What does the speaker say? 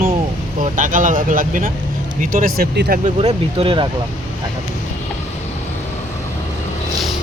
টাকা লাগবে না, ভিতরে সেফটি থাকবে করে ভিতরে রাখলাম টাকা।